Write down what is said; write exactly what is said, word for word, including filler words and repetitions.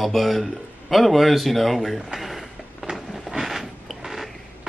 But otherwise, you know, we.